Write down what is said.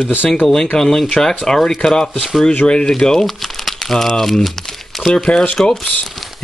The single link on link tracks, already cut off the sprues, ready to go. Clear periscopes.